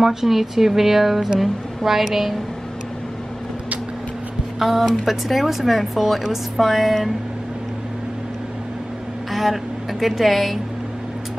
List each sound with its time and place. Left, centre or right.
0.0 s speech: centre
4.6 s speech: centre
9.3 s a woman's voice: centre